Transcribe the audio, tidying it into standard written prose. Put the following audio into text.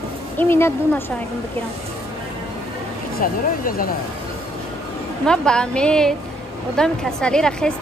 Имина дунаша мегум бигирам. Пицца дора инҷа зана? Ма ба Амед одами касалира хест.